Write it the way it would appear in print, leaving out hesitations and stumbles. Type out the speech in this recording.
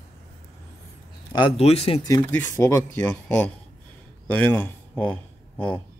A 2 centímetros de folga aqui, ó. Ó. Tá vendo? Ó, ó.